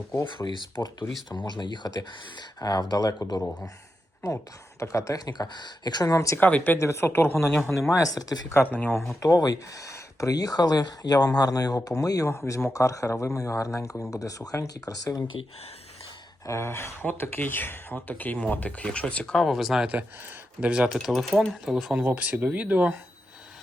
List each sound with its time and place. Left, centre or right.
0.3 s speech: left
4.8 s speech: left
5.2 s speech: left
6.3 s speech: left
6.7 s speech: left
7.9 s speech: left
12.3 s speech: left
16.5 s speech: left; by 19.5 s centre
19.5 s speech: centre
20.6 s speech: centre
20.9 s speech: centre
22.0 s speech: right